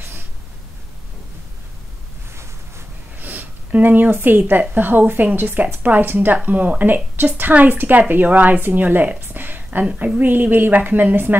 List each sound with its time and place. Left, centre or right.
3.2 s speech: right